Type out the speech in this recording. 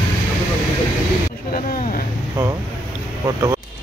Oo.